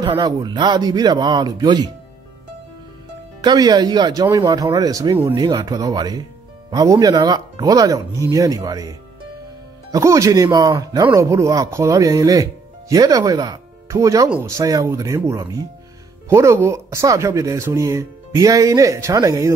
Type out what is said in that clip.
ဌာနကိုလာအတိပေးတာပါလို့ပြောကြည့်။ကပ္ပိယကြီးကကျောင်းမင်းမှာထောင်ထားတဲ့စပင်းကိုနင်းကထွက်သွားပါတယ်။မာဘိုးမျက်နှာကဒေါသကြောင့်ညီမြန်းနေပါတယ်။အခုအချိန်ဒီမှာလမ်းမတော်ဖိုးတို့အားခေါ်သွားပြန်ရင်လေရဲတပ်ဖွဲ့ကထိုအကြောင်းကိုဆိုင်ရာကိုသတင်းပို့တော်မည်။ဖိုးတို့ကိုအစဖြောက်ပစ်တယ်ဆိုရင် BIA နဲ့အခြားနိုင်ငံရေး